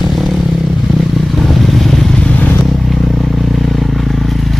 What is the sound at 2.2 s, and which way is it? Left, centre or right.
Vehicle, left.